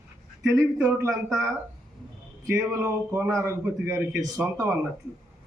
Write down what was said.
తెలివితేటలంతా కేవలం కోన రఘుపతి గారికి సొంతం అన్నట్లు.